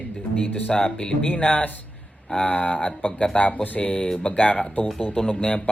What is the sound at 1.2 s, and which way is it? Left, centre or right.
Speech, left.